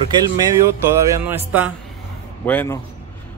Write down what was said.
¿Por qué el medio todavía no está? Bueno,